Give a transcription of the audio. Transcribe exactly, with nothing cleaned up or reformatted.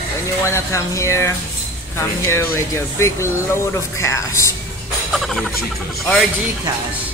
When you wanna come here, come here with your big load of cash. Or Gcash. Or Gcash.